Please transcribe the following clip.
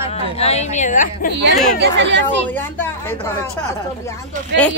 Ay, mi edad. ¿Y ya qué salió así? Anda soleándose.